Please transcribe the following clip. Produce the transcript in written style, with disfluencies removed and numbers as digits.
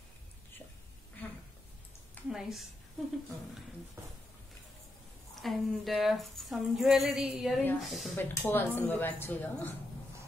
Nice. And some jewellery, earrings. ఇప్పుడు పెట్టుకోవాల్సింది బాబు యాక్చువల్గా.